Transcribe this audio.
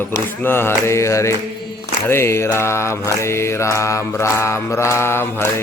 Krishna Hare Hare, Hare Ram Hare Ram Ram Ram Hare.